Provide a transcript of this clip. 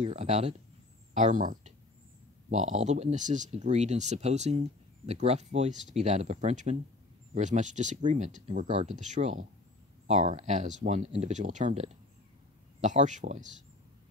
About it, I remarked, while all the witnesses agreed in supposing the gruff voice to be that of a Frenchman, there was much disagreement in regard to the shrill, or, as one individual termed it, the harsh voice.